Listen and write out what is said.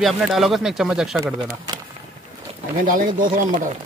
भी आपने डाला होगा उसमें 1 चम्मच एक्स्ट्रा कर देना। हमें डालेंगे 200 ग्राम मटर।